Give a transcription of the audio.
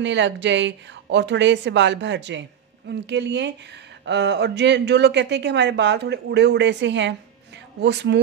लग जाए और थोड़े से बाल भर जाए उनके लिए। और जो लोग कहते हैं कि हमारे बाल थोड़े उड़े उड़े से हैं, वो स्मूथ।